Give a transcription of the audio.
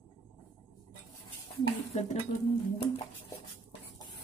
एकत्र करून घेऊ.